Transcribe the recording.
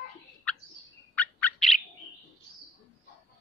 (no speech)